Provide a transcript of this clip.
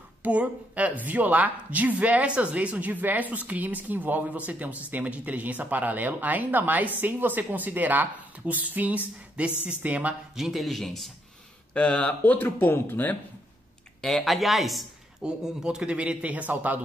Por violar diversas leis, são diversos crimes que envolvem você ter um sistema de inteligência paralelo, ainda mais sem você considerar os fins desse sistema de inteligência. Outro ponto, né? Aliás, um ponto que eu deveria ter ressaltado.